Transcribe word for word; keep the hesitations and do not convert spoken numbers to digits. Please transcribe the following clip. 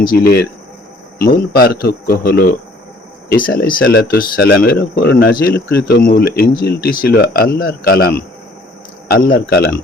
ইনজিলের মূল পার্থক্য হল, ঈসা আলাইহিস সালামের ওপর নাজিলকৃত মূল ইনজিলটি ছিল আল্লাহর কালাম, আল্লাহর কালাম।